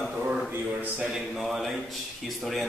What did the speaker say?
You are selling knowledge, history.